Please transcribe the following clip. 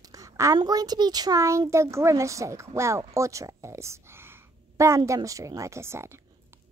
I'm going to be trying the Grimace Shake. Well, Ultra is. But I'm demonstrating, like I said.